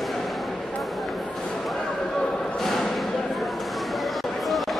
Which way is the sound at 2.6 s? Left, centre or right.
Centre.